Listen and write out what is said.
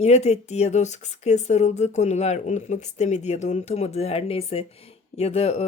İnat ettiği ya da o sıkı sıkıya sarıldığı konular, unutmak istemediği ya da unutamadığı her neyse ya da